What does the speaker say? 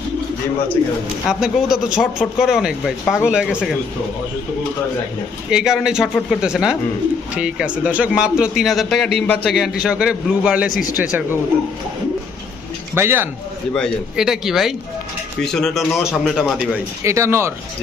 ডিম বাচ্চা গ্যারান্টি। আপনার কবুতর তো ছটফট করে অনেক ভাই, পাগল হয়ে গেছে কেন? সুস্থ, অসুস্থ কবুতর আমি রাখি না। এই কারণেই ছটফট করতেছে না? হুম। ঠিক আছে দর্শক, মাত্র 3000 টাকা ডিম বাচ্চা গ্যারান্টি সহকারে ব্লু বার্লেস স্ট্রেচার কবুতর। ভাইজান। জি ভাইজান। এটা কি ভাই? পিছনেটা নর, সামনেটা মাদি ভাই। এটা নর।